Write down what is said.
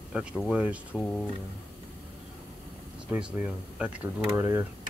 Extra wedge tool. And it's basically an extra drawer there.